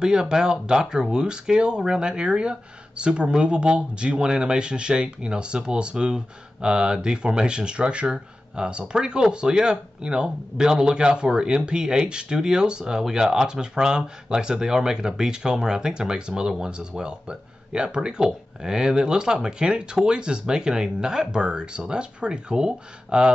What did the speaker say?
Be about Dr. Wu scale around that area. Super movable, G1 animation shape, you know, simple and smooth deformation structure. So pretty cool. So yeah, you know, be on the lookout for MPH Studios. We got Optimus Prime. Like I said, they are making a Beachcomber. I think they're making some other ones as well. But yeah, pretty cool. And it looks like Mechanic Toys is making a Nightbird. So that's pretty cool.